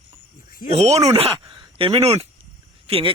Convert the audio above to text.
โอ้โหนู่นน่ะ เห็นไหมนู่นเพียง